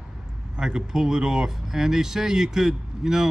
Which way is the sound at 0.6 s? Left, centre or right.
Centre.